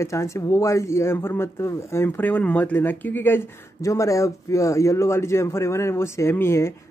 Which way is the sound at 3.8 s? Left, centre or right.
Left.